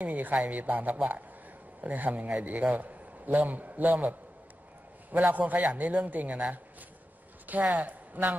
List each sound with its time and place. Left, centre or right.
0.0 s a woman's voice: right
5.1 s a man's voice: right
7.6 s speech: right